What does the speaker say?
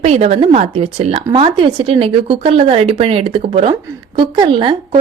இப்போ இதை வந்து மாற்றி வச்சிடலாம். மாற்றி வச்சுட்டு இன்னைக்கு குக்கரில் தான் ரெடி பண்ணி எடுத்துக்க போகிறோம். குக்கரில்